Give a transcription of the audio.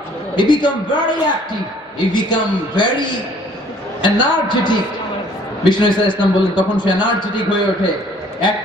He become very active, he become very energetic. Vishnu ইসা ইসলাম বললেন, তখন সে energetic হয়ে ওঠে।